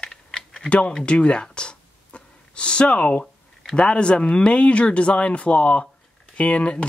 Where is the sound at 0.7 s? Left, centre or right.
Left.